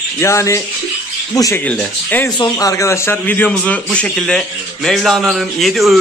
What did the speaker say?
Yani bu şekilde. En son arkadaşlar videomuzu bu şekilde Mevlana'nın 7 öğüt.